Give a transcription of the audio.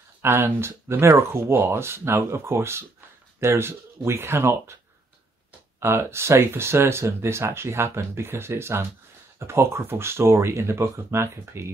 And the miracle was, now of course, we cannot say for certain this actually happened because it's an apocryphal story in the book of Maccabees.